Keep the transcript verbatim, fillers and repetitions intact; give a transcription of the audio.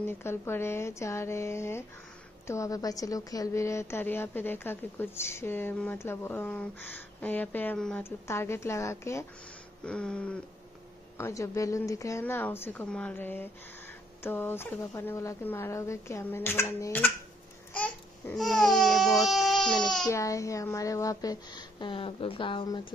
निकल पड़े हैं, जा रहे हैं। तो वहाँ पे बच्चे लोग खेल भी रहे थे। और यहाँ पे देखा कि कुछ मतलब यहाँ पे मतलब टारगेट लगा के और जो बैलून दिख रहे हैं ना उसी को मार रहे हैं। तो उसके पापा ने बोला कि मारोगे क्या? मैंने बोला नहीं नहीं, ये बहुत मैंने किया है हमारे वहाँ पे गांव मतलब।